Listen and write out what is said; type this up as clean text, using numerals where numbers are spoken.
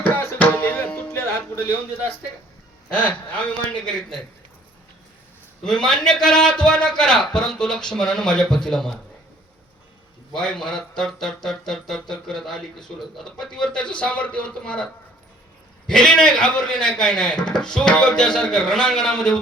असं कुठे लिहिलं, तुटलेला हात कुठे लिहून देत असते का? हा, आम्ही मान्य करीत नाही. तुम्ही मान्य करा अथवा न करा, परंतु लक्ष्मणानं माझ्या पतीला मारले. बाई महाराज तड तड तड तड तड तड करत आली की सुरत. आता पतीवर त्याचं सामर्थ्य होतं महाराज, भेली नाही, घाबरली नाही, काय नाही. सूर्योदयासारखं रणांगणामध्ये.